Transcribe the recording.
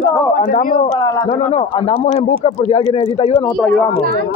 No, andamos en busca por si alguien necesita ayuda, nosotros ayudamos.